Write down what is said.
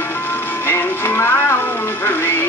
And to my own parade.